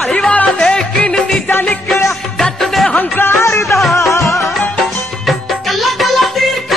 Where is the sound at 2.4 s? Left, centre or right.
Centre.